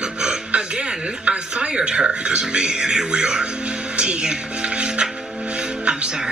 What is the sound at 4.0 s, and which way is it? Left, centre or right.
Music, right.